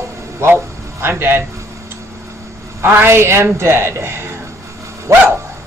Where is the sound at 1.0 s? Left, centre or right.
Right.